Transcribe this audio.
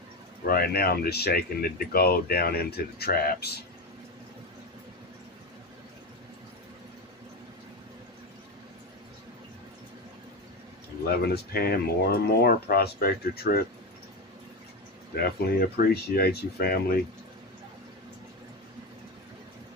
Right now, I'm just shaking the gold down into the traps. I'm loving this pan more and more, Prospector Trip. Definitely appreciate you, family.